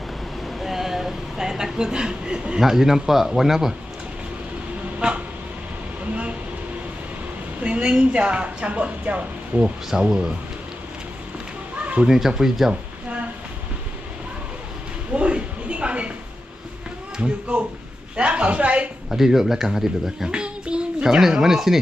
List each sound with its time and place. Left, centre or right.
0.6 s a sound: centre
2.6 s speech: centre
4.9 s a sound: right
7.6 s a woman's voice: right
9.6 s a woman's voice: right
12.0 s speech: centre
15.1 s a sound: right
17.5 s a woman's voice: right
19.1 s speech: centre
20.3 s babbling: right; by 21.8 s centre